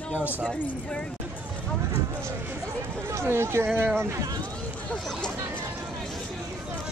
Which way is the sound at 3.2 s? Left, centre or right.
Right.